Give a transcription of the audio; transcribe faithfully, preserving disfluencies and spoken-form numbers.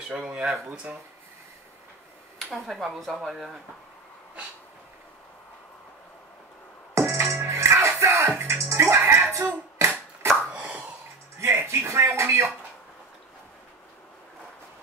Struggle when you have boots on? I don't take my boots off like that. Outside! Do I have to? Yeah, keep playing with me.